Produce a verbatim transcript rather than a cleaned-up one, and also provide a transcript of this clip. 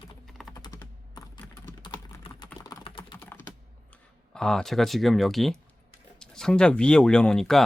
아, 제가 지금 여기 상자 위에 올려놓으니까.